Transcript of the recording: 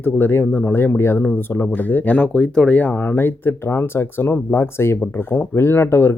குவைத்துக்குள்ளரே வந்து நுழைய முடியாதுன்னு வந்து சொல்லப்படுது. ஏன்னா குவைத்தோடைய அனைத்து டிரான்சாக்ஷனும் பிளாக் செய்யப்பட்டிருக்கும். வெளிநாட்டவர்கள்.